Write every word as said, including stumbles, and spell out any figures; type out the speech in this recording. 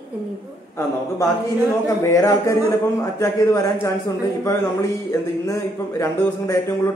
ഇനിയിപ്പോ ആ നമുക്ക് ബാക്കി ഇനി നോക്കാം. വേറെ ആൾക്കാർ ചിലപ്പം അറ്റാക്ക് ചെയ്ത് വരാൻ ചാൻസ് ഉണ്ട്. ഇപ്പൊ നമ്മൾ ഈ എന്താ ഇന്ന് ഇപ്പം രണ്ടു ദിവസം കൊണ്ട് ഏറ്റവും കൂടുതൽ.